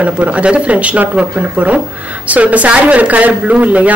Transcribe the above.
பண்ண போகிறோம், அதாவது French not work பண்ண போகிறோம். ஸோ இப்போ சாரியோட கலர் ப்ளூ இல்லையா?